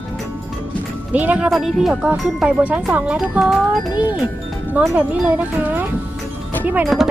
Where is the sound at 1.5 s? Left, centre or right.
Centre.